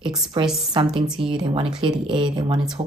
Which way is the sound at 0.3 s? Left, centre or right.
Centre.